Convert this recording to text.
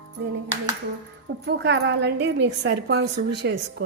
దీనికి మీకు ఉప్పు కారాలండి మీకు సరిపోను చూసేసుకో.